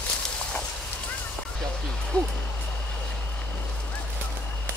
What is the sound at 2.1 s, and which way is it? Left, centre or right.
Owl, centre.